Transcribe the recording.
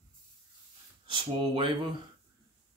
Swole Waver.